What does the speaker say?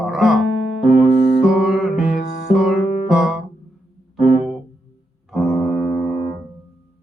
라, 도, 솔, 미, 솔, 파, 도, 파.